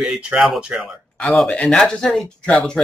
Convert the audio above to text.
A travel trailer. I love it. And not just any travel trailer.